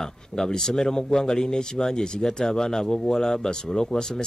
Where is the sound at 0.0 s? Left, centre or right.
Centre.